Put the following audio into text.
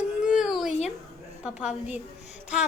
Alayım. Papav değil. Tamam.